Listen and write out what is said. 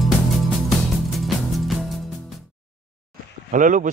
Halo.